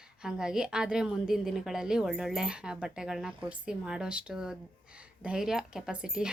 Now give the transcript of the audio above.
ಹಾಗಾಗಿ ಆದರೆ ಮುಂದಿನ ದಿನಗಳಲ್ಲಿ ಒಳ್ಳೊಳ್ಳೆ ಬಟ್ಟೆಗಳನ್ನ ಕೊಡಿಸಿ ಮಾಡೋಷ್ಟು ಧೈರ್ಯ, ಕೆಪಾಸಿಟಿ.